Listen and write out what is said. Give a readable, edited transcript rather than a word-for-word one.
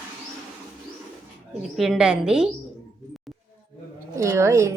ఇది పిండి అంది. ఇగో.